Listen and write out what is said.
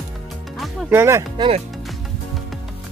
Nah, nah, nah, nah.